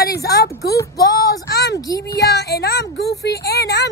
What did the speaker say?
What is up, goofballs? I'm Gibia, and I'm Goofy, and I'm